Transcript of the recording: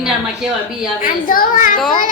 ભીંડામાં કેવા બી આવે. તો?